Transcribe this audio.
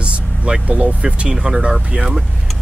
Like below 1500 RPM.